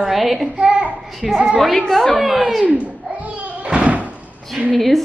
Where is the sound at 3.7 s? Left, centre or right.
Right.